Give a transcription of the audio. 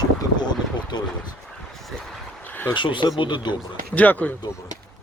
Щоб такого не повторилося. Так що все буде добре. Дякую. Добре.